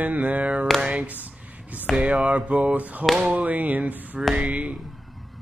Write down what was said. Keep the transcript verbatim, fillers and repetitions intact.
In their ranks, 'cause they are both holy and free.